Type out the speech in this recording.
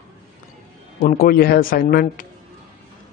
उनको यह असाइनमेंट।